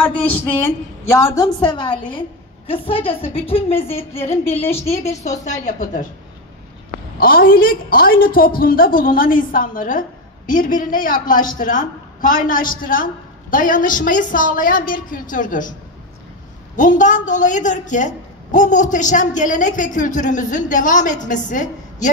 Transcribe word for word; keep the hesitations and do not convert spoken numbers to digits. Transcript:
Kardeşliğin, yardımseverliğin, kısacası bütün meziyetlerin birleştiği bir sosyal yapıdır. Ahilik aynı toplumda bulunan insanları birbirine yaklaştıran, kaynaştıran, dayanışmayı sağlayan bir kültürdür. Bundan dolayıdır ki bu muhteşem gelenek ve kültürümüzün devam etmesi,